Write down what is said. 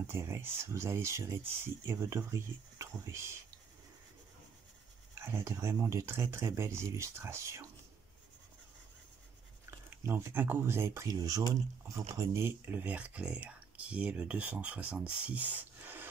Intéresse, vous allez sur Etsy et vous devriez trouver. Elle a vraiment de très très belles illustrations. Donc un coup vous avez pris le jaune, vous prenez le vert clair qui est le 266.